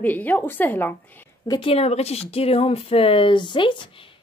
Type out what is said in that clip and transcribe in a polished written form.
طبيعية وسهلة. قالت لي ما بغيتيش ديريهم في الزيت.